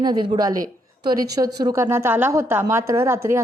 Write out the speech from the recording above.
नदीत बुडाले. त्वरित शोध सुरू करण्यात आला होता, मात्र रात्री.